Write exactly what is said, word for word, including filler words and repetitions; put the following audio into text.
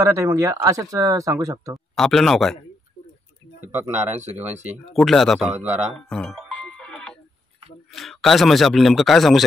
करत आहे, मग या असेच अ, सांगू शकतो. आपलं नाव काय? दीपक नारायण सूर्यवंशी. कुठले आहात आपण? सावतबारा. हां, काय समस्या आपली, नेमकं काय सांगू शकता?